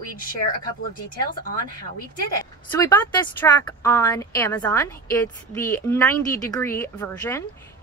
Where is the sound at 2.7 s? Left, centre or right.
Centre.